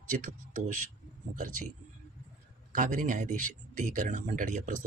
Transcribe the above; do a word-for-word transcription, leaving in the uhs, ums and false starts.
ಚಿತ್ತತೋಷ್ ಮುಖರ್ಜಿ. ಕಾವೇರಿ ನ್ಯಾಯಾಧಿಕರಣ ಮಂಡಳಿಯ ಪ್ರಸ್ತುತ.